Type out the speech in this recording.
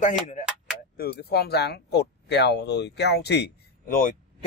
Ta nhìn rồi đấy, từ cái form dáng cột kèo rồi keo chỉ rồi.